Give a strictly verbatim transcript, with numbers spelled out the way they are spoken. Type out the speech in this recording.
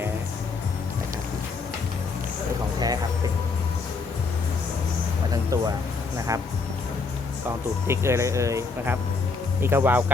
นะครับ เป็นของแท้ครับเป็น มาทั้งตัวนะครับ กองตูดติ๊กเอยอะไรเอยนะครับ นี่ก็วาล์ว